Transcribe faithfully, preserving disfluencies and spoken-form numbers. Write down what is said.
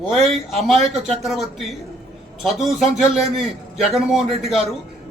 ఓయ్ అమాయక చక్రవర్తి, చదువు సంధ్యలు లేని జగన్మోహన్ రెడ్డి గారు.